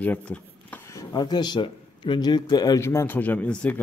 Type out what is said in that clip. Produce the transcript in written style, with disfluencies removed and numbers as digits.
Olacaktır. Arkadaşlar, öncelikle Ercüment Hocam Instagram.